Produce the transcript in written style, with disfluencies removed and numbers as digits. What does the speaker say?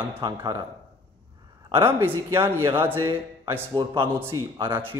Թանգարան։ Արամ Պէզիքեան եղած է այս որբանոցի առաջին